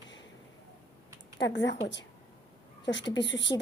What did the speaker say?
Так, заходь. Я ж тобі сусіда.